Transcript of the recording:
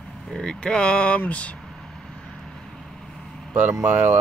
Here he comes. About a mile